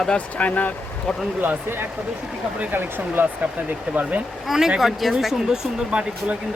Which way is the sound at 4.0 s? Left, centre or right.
Right.